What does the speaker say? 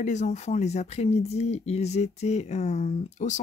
Les enfants, les après-midi, ils étaient au centre.